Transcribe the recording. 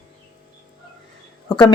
ఒక.